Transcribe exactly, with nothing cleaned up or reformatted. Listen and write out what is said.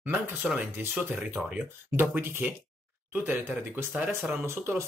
Manca solamente il suo territorio, dopodiché tutte le terre di quest'area saranno sotto lo